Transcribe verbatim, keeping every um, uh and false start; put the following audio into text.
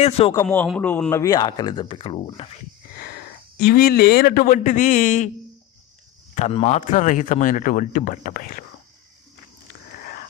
శోకమోహములు ఉన్నవి, ఆకలి దప్పికలు ఉన్నవి. ఇవి లేనటువంటిది తన్మాత్ర రహితమైనటువంటి బట్టబయలు.